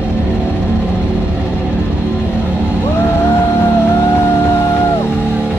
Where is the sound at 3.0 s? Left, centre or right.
Left.